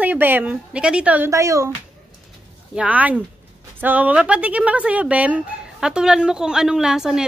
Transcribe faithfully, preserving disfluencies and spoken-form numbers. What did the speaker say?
Sa'yo, Bem. Lika dito, doon tayo. Yan. So, mapapatikim ako sa'yo, Bem. Hatulan mo kung anong lasa nito.